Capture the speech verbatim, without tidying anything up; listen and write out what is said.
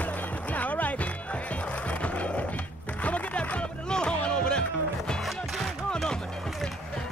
Now, all right. I'm gonna get that fella with the little horn over there. Horn on me.